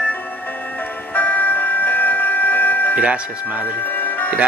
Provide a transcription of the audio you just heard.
Gracias, Madre.